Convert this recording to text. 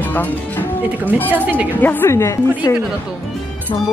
か？え、てかめっちゃ安いんだけど。安いね。これいくらだと思う？なんぼ？